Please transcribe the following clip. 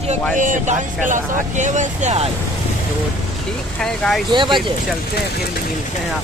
Mobile से बात कर रहा है। तो ठीक है गाइस, फिर चलते हैं, फिर मिलते हैं।